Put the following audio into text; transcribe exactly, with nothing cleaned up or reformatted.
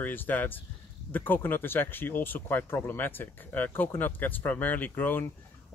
Is that the coconut is actually also quite problematic. Uh, coconut gets primarily grown.